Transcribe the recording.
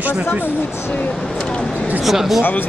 Самый лучший.